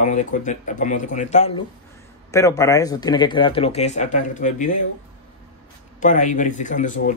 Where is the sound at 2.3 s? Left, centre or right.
Centre.